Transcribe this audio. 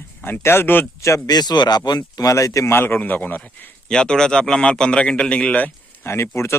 आणि त्याच डोसच्या बेसवर आपण तुम्हाला इथे माल काढून दाखवणार आहे. या तोड्याचा आपला माल 15 क्विंटल निघलेला आहे आणि पुढचा.